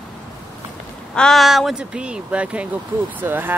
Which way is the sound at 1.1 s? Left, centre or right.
Centre.